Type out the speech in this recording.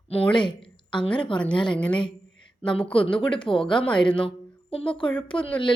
മോളെ, അങ്ങനെ പറഞ്ഞാൽ എങ്ങനെ? നമുക്കൊന്നുകൂടി പോകാമായിരുന്നു. ഉമ്മ കുഴപ്പമൊന്നുമില്ല.